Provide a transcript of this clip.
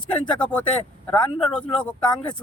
పరిష్కరించకపోతే రానున్న రోజుల్లో కాంగ్రెస్.